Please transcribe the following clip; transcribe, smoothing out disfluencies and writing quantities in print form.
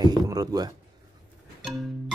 Gitu menurut gue.